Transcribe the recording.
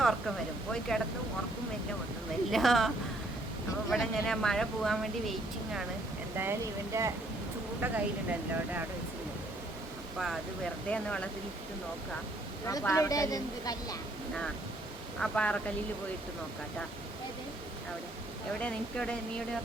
ഉറക്കം വരും. പോയി കിടന്നു, ഉറക്കം വരില്ല, ഒന്നും വരില്ല. അപ്പോൾ ഇവിടെ ഇങ്ങനെ മഴ പോകാൻ വേണ്ടി വെയിറ്റിംഗ് ആണ്. എന്തായാലും ഇവന്റെ ചൂണ്ട കയ്യിലുണ്ടല്ലോ, അവിടെ വെച്ചിട്ടുണ്ട്. അപ്പോൾ അത് വെറുതെ ഒന്ന് വെള്ളത്തിലിട്ട് നോക്കാം. ആ പാറക്കല്ലിൽ പോയിട്ട് നോക്കാം കേട്ടോ. അവിടെ എവിടെ നിനക്കെവിടെ? നീ എവിടെ?